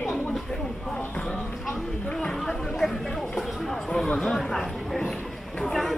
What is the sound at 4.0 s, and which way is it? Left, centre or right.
Chatter, centre.